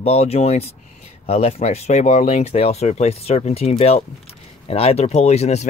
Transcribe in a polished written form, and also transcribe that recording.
Ball joints, left and right sway bar links. They also replaced the serpentine belt and idler pulleys in this